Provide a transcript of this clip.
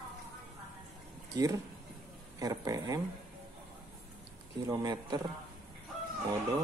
Gear, RPM, kilometer, mode.